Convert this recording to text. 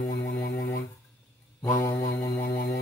1 1 1 1 1 1 1 1 1 1 1.